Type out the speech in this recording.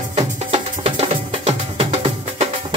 (no speech)